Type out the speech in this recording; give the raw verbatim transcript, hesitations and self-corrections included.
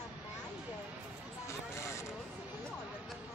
Maia.